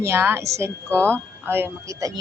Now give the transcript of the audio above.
Niya, isend ko. Ay, makita niyo.